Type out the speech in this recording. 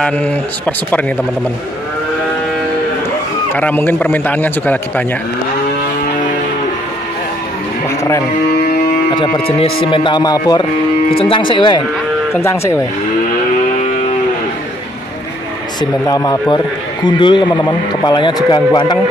Super-super ini teman-teman. Karena mungkin permintaannya juga lagi banyak. Wah keren. Ada berjenis simental Malbor. Dicencang sih weh. Cencang sih weh. Simental Malbor gundul teman-teman. Kepalanya juga ganteng.